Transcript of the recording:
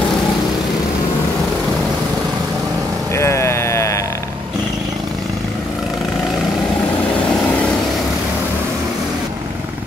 Yeah.